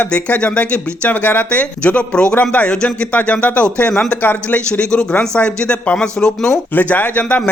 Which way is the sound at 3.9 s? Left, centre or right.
Centre.